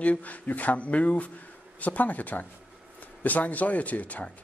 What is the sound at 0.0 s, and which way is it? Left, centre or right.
A man's voice, left.